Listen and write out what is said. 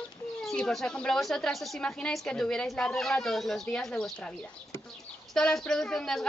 Si, por ejemplo, vosotras os imagináis que tuvierais la regla todos los días de vuestra vida. Esto las produce un desgaste.